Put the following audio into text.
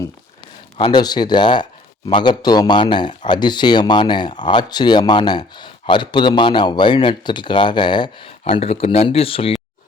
ஆண்டவர் செய்த மகத்துவமான, அதிசயமான, ஆச்சரியமான, அற்புதமான வழிநடத்தலுக்காக ஆண்டவருக்கு நன்றி சொல்லி.